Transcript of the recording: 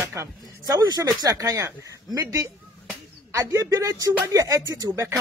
Aka. Sɛ wohwehwɛ m'akyiri akan a, mede adeɛ biara akyiwadeɛ a ɛtete wobɛka.